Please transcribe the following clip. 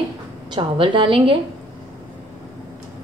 चावल डालेंगे।